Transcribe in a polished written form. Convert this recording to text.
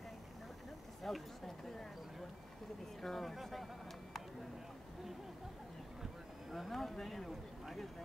That was just Look at this girl. How's Daniel? I guess.